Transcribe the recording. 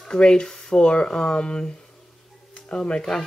Great for, oh my gosh,